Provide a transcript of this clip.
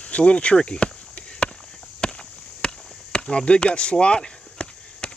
It's a little tricky. And I'll dig that slot.